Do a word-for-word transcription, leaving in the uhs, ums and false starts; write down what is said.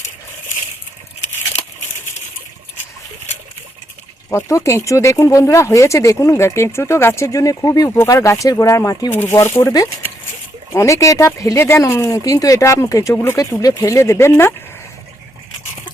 কত কেঁচো দেখুন বন্ধুরা হয়েছে। দেখুন, কেঁচো তো গাছের জন্য খুবই উপকার, গাছের গোড়ার মাটি উর্বর করবে। অনেকে এটা ফেলে দেন, কিন্তু এটা কেঁচোগুলোকে তুলে ফেলে দেবেন না।